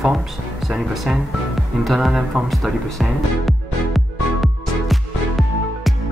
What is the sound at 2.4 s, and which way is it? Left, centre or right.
Speech, centre.